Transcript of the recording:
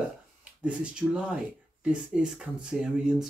This is July. This is Cancerians.